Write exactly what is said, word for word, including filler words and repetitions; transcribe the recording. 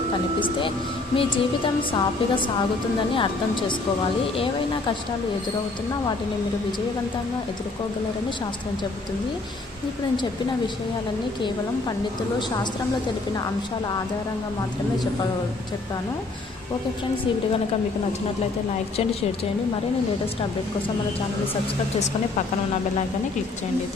కనిపిస్తే మీ జీవితం సాఫీగా సాగుతుందని అర్థం చేసుకోవాలి. ఏవైనా కష్టాలు ఎదురవుతున్నా వాటిని మీరు విజయవంతంగా ఎదుర్కోగలరని శాస్త్రం చెబుతుంది. ఇప్పుడు నేను చెప్పిన విషయాలన్నీ కేవలం పండితులు శాస్త్రంలో తెలిపిన అంశాల ఆధారంగా మాత్రమే చెప్ప చెప్పాను. ఓకే ఫ్రెండ్స్, ఈ వీడియో కనుక మీకు నచ్చినట్లయితే లైక్ చేయండి, షేర్ చేయండి. మరిన్ని లేటెస్ట్ అప్డేట్ కోసం మన ఛానల్ని సబ్స్క్రైబ్ చేసుకొని పక్కన ఉన్న బెల్ ఐకాన్ని క్లిక్ చేయండి.